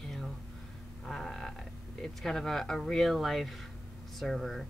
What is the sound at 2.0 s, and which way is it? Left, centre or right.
Speech, centre.